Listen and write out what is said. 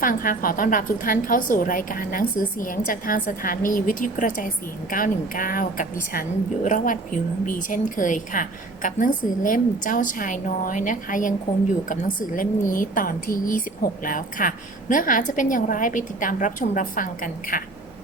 ฟังค่ะขอต้อนรับทุกท่านเข้าสู่รายการหนังสือเสียงจากทางสถานีวิทยุกระจายเสียง 919 กับดิฉันยุรวัฒน์ผิวหลงดีเช่นเคยค่ะ กับหนังสือเล่มเจ้าชายน้อยนะคะ ยังคงอยู่กับหนังสือเล่มนี้ตอนที่ 26 แล้วค่ะ เนื้อหาจะเป็นอย่างไรไปติดตามรับชมรับฟังกันค่ะ